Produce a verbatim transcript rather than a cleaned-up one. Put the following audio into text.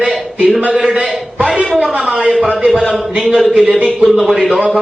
തിന്മകളുടെ പരിപൂർണമായ പ്രതിഫലം നിങ്ങൾക്ക് ലഭിക്കുന്ന ഒരു ലോകം.